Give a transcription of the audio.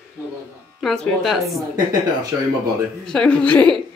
That's weird. That's. I'll show you my body. Show my body.